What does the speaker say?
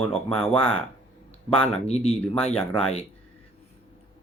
ออกมาว่า บ้านหลังนี้ดีหรือไม่อย่างไร